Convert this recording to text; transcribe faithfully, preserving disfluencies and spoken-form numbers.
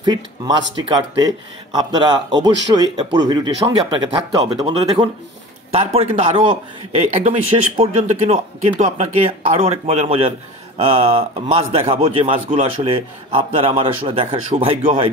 Fit মাছটি কাটতে। আপনারা অবশ্যই পুরো ভিডিওটির সঙ্গে আপনাকে থাকতে হবে। তো বন্ধুরা দেখুন, তারপরে কিন্তু আরও একদমই শেষ পর্যন্ত কিন্তু কিন্তু আপনাকে আরও অনেক মজার মজার মাছ দেখাবো, যে মাছগুলো আসলে আপনার আমার আসলে দেখার সৌভাগ্য হয়।